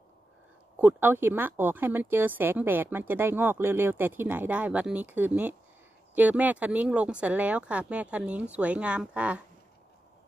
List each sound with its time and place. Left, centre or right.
0.7 s speech: centre